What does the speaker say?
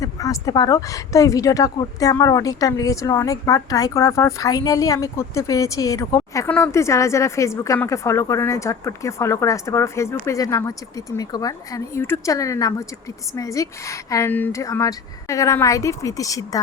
আসতে পারো। তো এই ভিডিওটা করতে আমার অনেক টাইম লেগেছিলো, অনেকবার ট্রাই করার পর ফাইনালি আমি করতে পেরেছি এরকম। এখনও অবধি যারা যারা ফেসবুকে আমাকে ফলো করে নেয়, ঝটপট গিয়ে ফলো করে আসতে পারো। ফেসবুক পেজের নাম হচ্ছে প্রীতি মেকওভার অ্যান্ড ইউটিউব চ্যানেলের নাম হচ্ছে প্রীতিস ম্যাজিক অ্যান্ড আমার ইনস্টাগ্রাম আইডি প্রীতি সিদ্ধা।